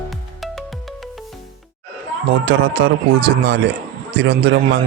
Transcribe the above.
16604 Thiruvananthapuram.